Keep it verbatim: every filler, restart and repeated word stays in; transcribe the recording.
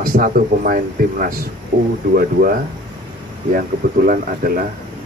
Satu pemain timnas U dua puluh dua yang kebetulan adalah.